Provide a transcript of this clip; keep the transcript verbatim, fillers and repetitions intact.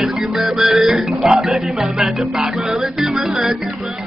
Di mali mali. Ba be di mali mali ti paagi. Ba be di mali mali ti paagi.